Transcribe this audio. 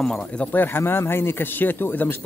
إذا طير حمام هيني كشيته، إذا مش.